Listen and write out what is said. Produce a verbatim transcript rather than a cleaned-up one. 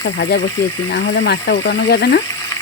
ভাজা বসিয়েছি, না হলে মাছটা উঠানো যাবে না।